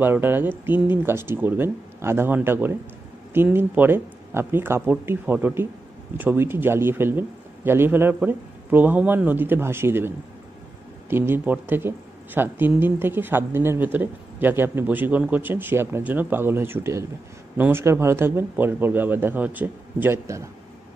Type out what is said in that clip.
12টার আগে 3 দিন কাজটি করবেন, আধা ঘন্টা করে। 3 দিন পরে আপনি কাপড়টি, ফটোটি, ছবিটি জ্বালিয়ে ফেলবেন। জ্বালিয়ে ফেলার পরে প্রবাহমান নদীতে ভাসিয়ে দেবেন। 3 দিন পর থেকে 3 দিন থেকে 7 দিনের ভেতরে যাকে আপনি বশীকরণ করছেন সে আপনার জন্য পাগল হয়ে ছুটে আসবে। নমস্কার, ভালো থাকবেন। পরের পর্বে আবার দেখা হচ্ছে। জয় তারা।